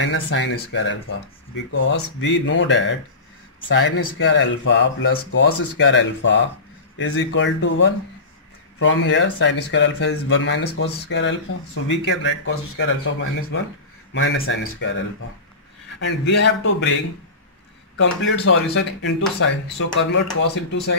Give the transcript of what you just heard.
Minus sin square alpha, because we know that sin square alpha plus cos square alpha is equal to 1. From here sin square alpha is 1 minus cos square alpha, so we can write cos square alpha minus 1 minus sin square alpha. And we have to bring complete solution into sin, so convert cos into sin.